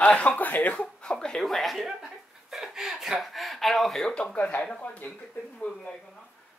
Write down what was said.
Anh không có hiểu mẹ gì đó. Anh không hiểu trong cơ thể nó có những cái tính vươn lên của nó.